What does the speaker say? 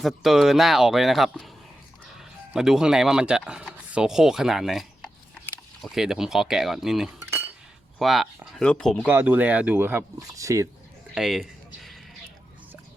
สเตอร์หน้าออกเลยนะครับ มาดูข้างในว่ามันจะโสโครกขนาดไหน โอเค เดี๋ยวผมขอแกะก่อนนิดนึง เพราะว่ารถผมก็ดูแลดูครับ ฉีดไอ